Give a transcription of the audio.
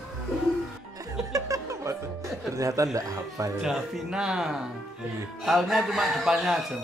Ternyata ndak hafal. Javina. Tahunya cuma depannya aja.